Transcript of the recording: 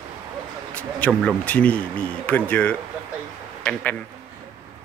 ชมรมที่นี่มีเพื่อนเยอะ เป็น